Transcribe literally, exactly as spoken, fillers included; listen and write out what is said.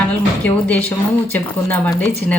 Channel ముఖ్య ఉద్దేశము చెప్పుకుందామండి. చిన్న.